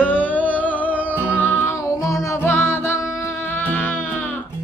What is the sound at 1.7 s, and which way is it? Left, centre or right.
Music, left.